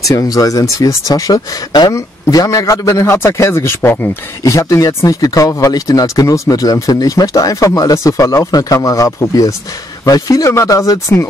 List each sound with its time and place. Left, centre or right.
0.1 s speech: left
2.0 s speech: left
2.9 s speech: left
4.4 s speech: left